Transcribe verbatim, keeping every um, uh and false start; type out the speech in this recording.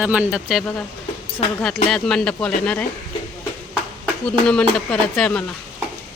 मंडपचं आहे बघा, सर घातले. आज मंडपवाला येणार आहे. पूर्ण मंडप करायचा आहे मला.